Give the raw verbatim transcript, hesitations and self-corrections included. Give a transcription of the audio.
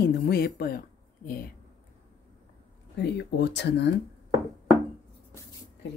너무 예뻐요. 예. 그리고 오천 원.